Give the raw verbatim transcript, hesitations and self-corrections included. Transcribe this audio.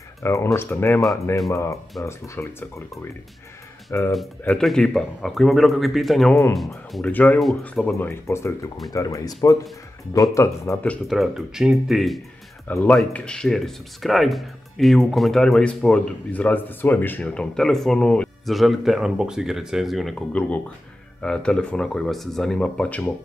E, ono što nema, nema slušalica, koliko vidim. E, eto ekipa, ako ima bilo kakvih pitanja o ovom uređaju, slobodno ih postavite u komentarima ispod. Dotad znate što trebate učiniti: like, share i subscribe i u komentarima ispod izrazite svoje mišljenje o tom telefonu. Zaželite unboxing i recenziju nekog drugog telefona koji vas zanima, pa ćemo.